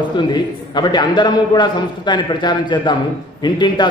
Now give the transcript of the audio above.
వస్తుంది. కాబట్టి అందరము కూడా సంస్కృతాన్ని ప్రచారం చేద్దాము. ఇంటింటా.